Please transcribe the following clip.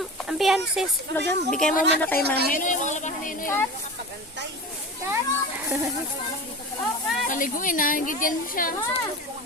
Ambiyan, sis. Lugan, bigay mo muna kay mama. Paliguin na, gigyan siya.